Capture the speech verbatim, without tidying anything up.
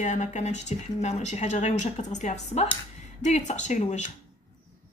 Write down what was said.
هكا ما مشيتي للحمام ولا شي حاجة، غير وجهك كتغسليها في الصباح، ديري تقشير الوجه.